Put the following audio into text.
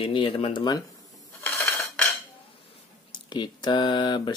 Ini ya teman-teman. Kita